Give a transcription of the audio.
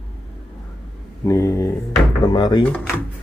Ini lemari.